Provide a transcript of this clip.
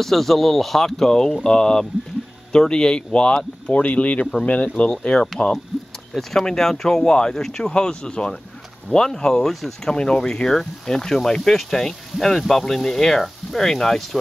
This is a little Hakko 38 watt, 40 liter per minute little air pump. It's coming down to a Y. There's two hoses on it. One hose is coming over here into my fish tank and is bubbling the air. Very nice.